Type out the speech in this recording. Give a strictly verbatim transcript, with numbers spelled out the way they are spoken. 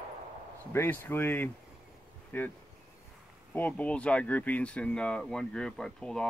So basically, hit four bullseye groupings in uh, one group. I pulled off.